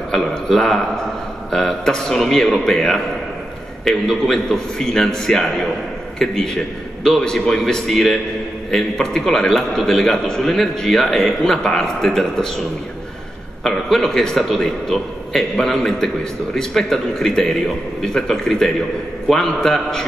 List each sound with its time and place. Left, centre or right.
0.1 s a man's voice: centre
8.7 s a man's voice: centre
13.7 s a man's voice: centre